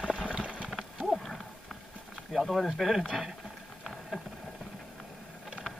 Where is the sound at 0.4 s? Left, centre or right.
Right.